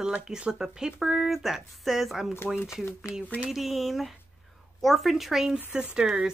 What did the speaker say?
The lucky slip of paper that says I'm going to be reading Orphan Train Sisters.